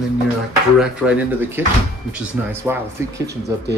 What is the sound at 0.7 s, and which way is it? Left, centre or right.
Speech, centre.